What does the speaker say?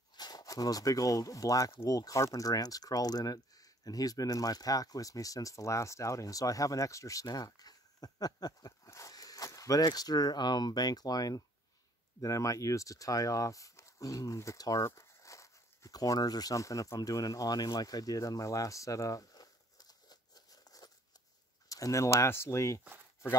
One of those big old black wool carpenter ants crawled in it, and he's been in my pack with me since the last outing. So I have an extra snack. But extra bank line that I might use to tie off the tarp, the corners or something if I'm doing an awning like I did on my last setup. And then lastly, forgot